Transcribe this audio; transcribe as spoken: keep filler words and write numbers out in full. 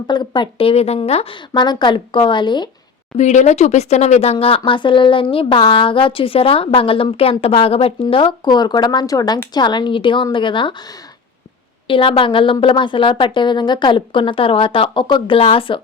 పట్టే విధంగా మనం కలుపుకోవాలి. వీడియోలో చూపిస్తున్న విధంగా మసాలాలన్నీ బాగా చూసారా, బంగాళదుంపకి ఎంత బాగా పట్టిందో. కూర కూడా మనం చూడడానికి చాలా నీట్గా ఉంది కదా. ఇలా బంగాళదుంపల మసాలా పట్టే విధంగా కలుపుకున్న తర్వాత ఒక గ్లాసు.